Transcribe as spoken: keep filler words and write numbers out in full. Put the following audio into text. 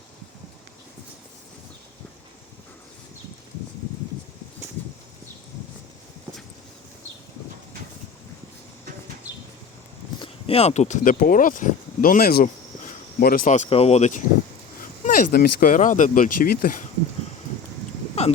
І тут, де поворот, донизу Бориславська водить. Вниз до міської ради, Дольче Віти. А.